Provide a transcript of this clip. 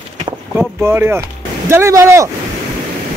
खूब बढ़िया, जल्दी मारो।